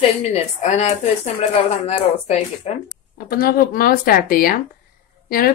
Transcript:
10 minutes അതിനകത്ത് വെച്ച് നമ്മുടെ റവ നന്നായി റോസ്റ്റായി കിട്ടും. അപ്പം നമുക്ക് ഉപ്മാവ് സ്റ്റാർട്ട് ചെയ്യാം. ഞാനൊരു